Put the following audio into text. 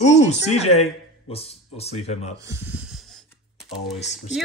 Ooh, CJ. We'll sleeve him up. Always.